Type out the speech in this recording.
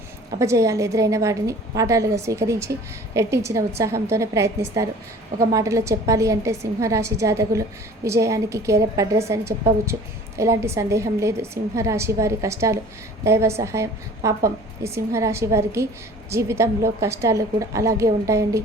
అపజయాలు ఎదురైన వాటిని పాఠాలుగా స్వీకరించి రెట్టించిన ఉత్సాహంతోనే ప్రయత్నిస్తారు. ఒక మాటలో చెప్పాలి అంటే సింహరాశి జాతకులు విజయానికి care of address అని చెప్పవచ్చు. ఎలాంటి సందేహం లేదు. సింహరాశి వారి కష్టాలు దైవ సహాయం. పాపం ఈ సింహరాశి వారికి జీవితంలో కష్టాలు కూడా అలాగే ఉంటాయండి.